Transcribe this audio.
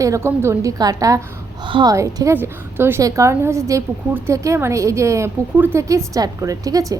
এরকম দণ্ডি কাটা হয়, ঠিক আছে। তো সেই কারণে হচ্ছে যে পুকুর থেকে, মানে এই যে পুকুর থেকে স্টার্ট করে, ঠিক আছে।